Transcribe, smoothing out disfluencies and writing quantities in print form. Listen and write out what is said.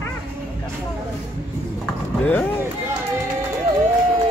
Yeah.